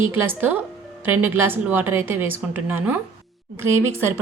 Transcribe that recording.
ఈ గ్లాస్తో 2 గ్లాసులు వాటర్ అయితే వేసుకుంటున్నాను. గ్రేవీకి సరిపడా.